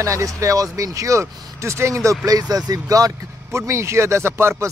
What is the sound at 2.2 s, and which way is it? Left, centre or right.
Speech, right.